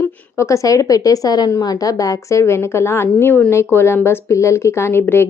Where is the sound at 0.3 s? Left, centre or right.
Left.